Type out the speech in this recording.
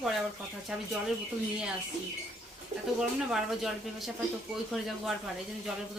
পরে আবার কথা হচ্ছে, আমি জলের বোতল নিয়ে আসছি। এত গরম না, বারবার জল পিপাসা পাই, তো কই করে যাবো বারবার, এই জন্য জলের বোতল।